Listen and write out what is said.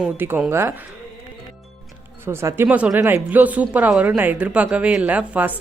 ஊற்றிக்கோங்க. ஸோ சத்தியமாக சொல்கிறேன், நான் இவ்வளோ சூப்பராக வரும்னு நான் எதிர்பார்க்கவே இல்லை. ஃபஸ்ட்.